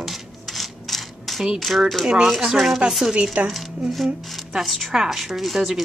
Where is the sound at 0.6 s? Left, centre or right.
Centre.